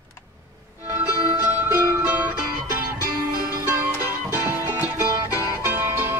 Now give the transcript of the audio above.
(no speech)